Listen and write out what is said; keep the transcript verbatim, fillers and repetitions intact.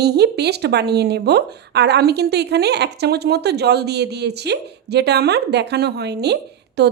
মিহি পেস্ট বানিয়ে নেব। আর আমি কিন্তু এখানে এক চামচ মতো জল দিয়ে দিয়েছি, যেটা আমার দেখানো হয়নি। তো।